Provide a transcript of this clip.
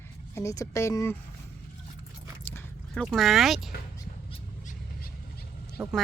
อันนี้จะเป็น ลูกไม้